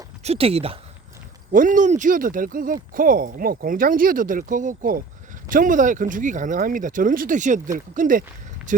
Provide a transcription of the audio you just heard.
주택이다. 원룸 지어도 될 것 같고 뭐 공장 지어도 될 것 같고 전부 다 건축이 가능합니다. 전원주택 지어도 될 것. 근데.